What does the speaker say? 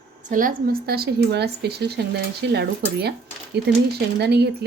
चला आज मस्त असे हिवाळा स्पेशल शेंगदाण्याचे लाडू करूया. इथे मी शेंगदाणे घेतले.